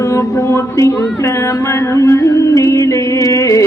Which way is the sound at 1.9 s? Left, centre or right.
Left.